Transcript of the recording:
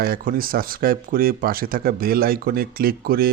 এখনই সাবস্ক্রাইব করে পাশে থাকা বেল আইকনে ক্লিক করে।